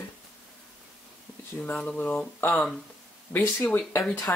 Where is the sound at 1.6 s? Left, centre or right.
Centre.